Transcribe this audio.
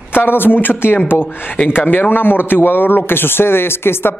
Tardas mucho tiempo en cambiar un amortiguador, lo que sucede es que esta